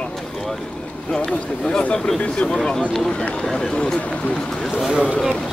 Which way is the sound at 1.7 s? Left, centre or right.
Left.